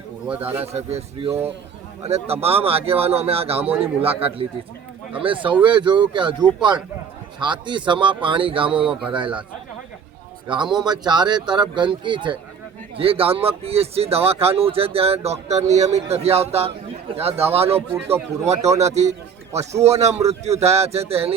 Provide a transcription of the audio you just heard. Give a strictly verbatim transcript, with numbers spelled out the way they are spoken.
પૂર્વ ધારાસભ્યશ્રીઓ અને તમામ આગેવાનો, અમે આ ગામોની મુલાકાત લીધી છે. તમે સૌએ જોયું કે હજુ પણ છાતી સમા પાણી ગામોમાં ભરાયેલા છે. ગામોમાં ચારે તરફ ગંદકી છે. જે ગામમાં પીએચસી દવાખાનું છે ત્યાં ડૉક્ટર નિયમિત નથી આવતા, ત્યાં દવાનો પૂરતો પુરવઠો નથી, પશુઓના મૃત્યુ થયા છે તો એની.